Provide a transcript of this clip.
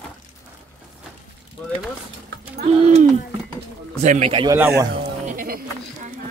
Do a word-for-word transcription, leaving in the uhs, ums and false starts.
¿Podemos? Se me cayó el agua.